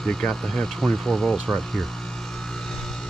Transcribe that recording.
You got to have 24 volts right here.